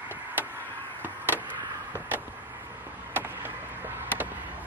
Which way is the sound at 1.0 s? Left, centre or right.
Right.